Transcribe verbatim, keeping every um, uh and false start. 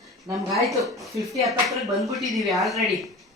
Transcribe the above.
ನಮ್ಗಾಯ್ತು, fifty ಹತ್ತತ್ರಕ್ಕೆ ಬಂದ್ಬಿಟ್ಟಿದೀವಿ already.